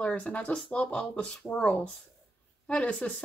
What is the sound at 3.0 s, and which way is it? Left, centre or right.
Speech, centre.